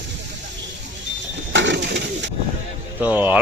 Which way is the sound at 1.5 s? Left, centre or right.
Right.